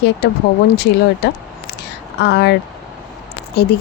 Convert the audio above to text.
কি একটা ভবন ছিল এটা। আর এদিকে।